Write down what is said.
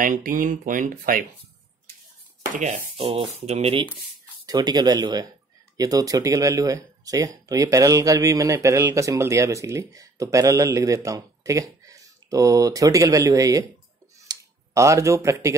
19.5, ठीक है। तो जो मेरी थ्योरेटिकल वैल्यू है, ये तो थ्योरेटिकल वैल्यू है, सही है। तो ये पैरेलल का भी मैंने पैरेलल का सिंबल दिया है बेसिकली, तो पैरेलल लिख देता हूँ, ठीक है। तो थ्योरेटिकल वैल्यू है ये, आर जो प्रैक्टिकल।